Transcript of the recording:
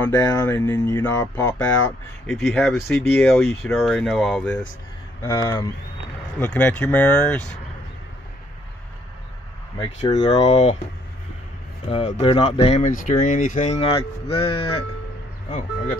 Down, and then your knob pop out. If you have a CDL, you should already know all this. Looking at your mirrors, make sure they're not damaged or anything like that. Oh, I got